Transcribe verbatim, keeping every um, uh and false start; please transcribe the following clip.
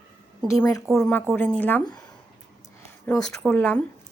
ডিমের কোরমা করে নিলাম, রোস্ট করলাম।